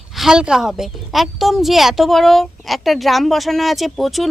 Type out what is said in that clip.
হালকা হবে। একদম যে এত বড় একটা ড্রাম বসানো আছে, প্রচুর।